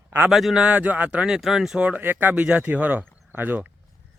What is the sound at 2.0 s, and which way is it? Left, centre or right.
Speech, right.